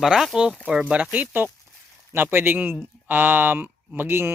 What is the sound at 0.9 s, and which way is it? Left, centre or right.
Speech, right.